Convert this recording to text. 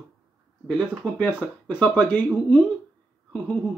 Beleza? Compensa. Eu só paguei um.